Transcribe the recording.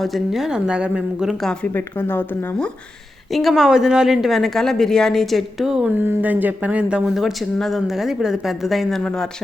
సౌజన్య, నందాగారు మేము ముగ్గురం కాఫీ పెట్టుకొని తాగుతున్నాము. ఇంకా మా వదిన వాళ్ళ ఇంటి వెనకాల బిర్యానీ చెట్టు ఉందని చెప్పాను. ఇంతకుముందు కూడా చిన్నది ఉంది కదా, ఇప్పుడు అది పెద్దదైంది అనమాట.